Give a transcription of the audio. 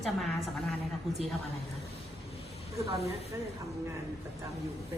จะมาสัมมนาเนี่ยค่ะคุณซีทำอะไรคะ คือตอนนี้ก็ยังทำงานประจำอยู่